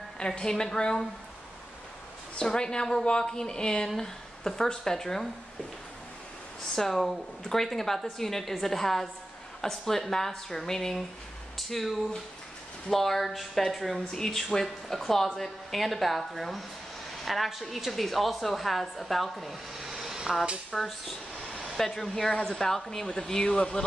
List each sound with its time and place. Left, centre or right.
0.3 s speech: centre
2.3 s speech: left
6.7 s a woman's voice: centre
20.1 s a sound: centre
20.7 s speech: centre; by 23.9 s left